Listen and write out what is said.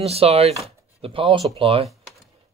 Inside the power supply,